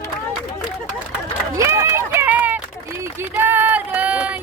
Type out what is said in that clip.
Yenge! İyi ki doğdun.